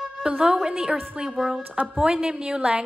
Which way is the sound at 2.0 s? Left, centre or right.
Right.